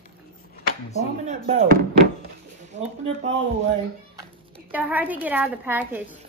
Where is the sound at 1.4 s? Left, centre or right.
Right.